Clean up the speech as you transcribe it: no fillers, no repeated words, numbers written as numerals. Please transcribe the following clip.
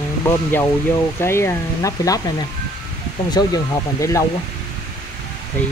Bơm dầu vô cái nắp phi láp này nè. Có một số trường hợp mình để lâu quá thì.